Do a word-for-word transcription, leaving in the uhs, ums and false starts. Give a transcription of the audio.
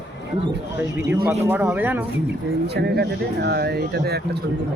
এই ভিডিও কত বড় হবে জানো? এই ঈশানের কাছে, এইটাতে একটা ছবি তুলবো।